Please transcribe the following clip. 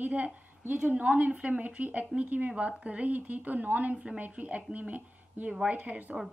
है। ये जो non inflammatory acne की मैं बात कर रही थी, तो non inflammatory acne में ये वाइट हेड्स और